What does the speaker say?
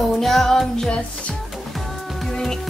So now I'm just doing